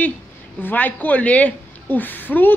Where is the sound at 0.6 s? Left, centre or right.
Left.